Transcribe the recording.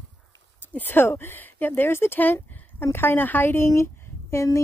So, yep, there's the tent. I'm kind of hiding in